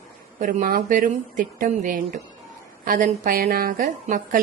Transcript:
ஒரு மாபெரும் திட்டம் வேண்டும். அதன் பயனாக மக்கள்.